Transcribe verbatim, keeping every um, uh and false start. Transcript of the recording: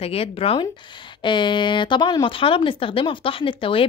منتجات براون. آه طبعا المطحنه بنستخدمها في طحن التوابل.